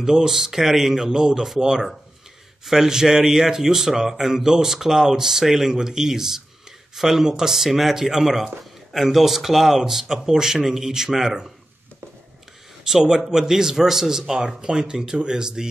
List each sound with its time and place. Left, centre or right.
0.0 s speech: centre
12.8 s speech: centre